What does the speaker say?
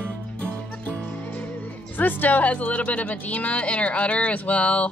So this doe has a little bit of edema in her udder as well.